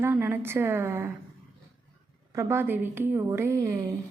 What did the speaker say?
நினச்ச பிரபாதேவிக்கு ஒரே.